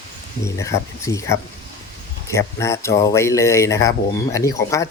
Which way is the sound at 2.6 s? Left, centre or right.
Centre.